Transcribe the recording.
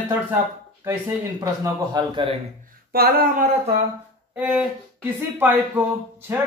Method से आप कैसे इन प्रश्नों को हल करेंगे। पहला हमारा था ए, किसी पाइप को 6